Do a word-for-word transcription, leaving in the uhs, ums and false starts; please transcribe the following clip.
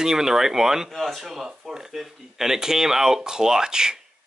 Isn't even the right one. No, it's from a four fifty. And it came out clutch.